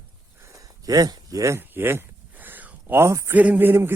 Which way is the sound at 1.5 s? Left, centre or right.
Right.